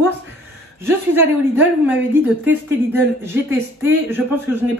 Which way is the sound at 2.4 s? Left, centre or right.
Centre.